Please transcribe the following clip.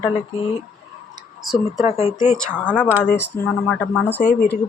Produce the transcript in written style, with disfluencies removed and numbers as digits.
మాటలకి సుమిత్రకైతే చాలా బాధేస్తుంది అనమాట. మనసే విరిగి.